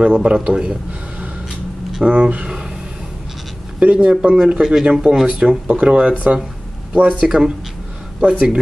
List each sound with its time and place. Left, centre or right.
0.0 s speech: centre
2.0 s speech: right
3.8 s speech: right; by 5.6 s centre
5.7 s speech: right